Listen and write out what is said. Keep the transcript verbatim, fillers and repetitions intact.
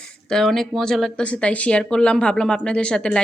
তাই অনেক মজা লাগতেছে, তাই শেয়ার করলাম, ভাবলাম আপনাদের সাথে।